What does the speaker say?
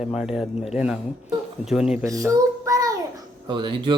ಮಾಡಿ ಆದಮೇಲೆ ನಾವು ಜೋನಿ ಬೆಲ್ಲ. ಹೌದಾ, ನಿಜವಾಗ.